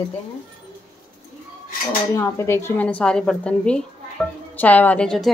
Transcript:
लेते हैं। और यहाँ पे देखिए मैंने सारे बर्तन भी चाय वाले जो थे।